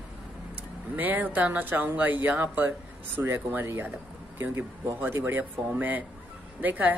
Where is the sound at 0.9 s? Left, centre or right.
Right.